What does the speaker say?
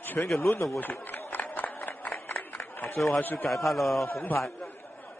拳给抡了过去。最后还是改判了红牌。